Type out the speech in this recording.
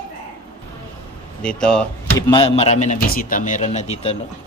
Dito, if marami na bisita, meron na dito, no?